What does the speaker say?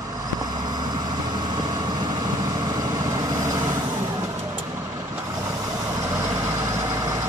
(no speech)